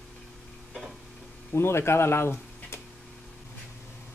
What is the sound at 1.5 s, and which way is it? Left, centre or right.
Speech, left.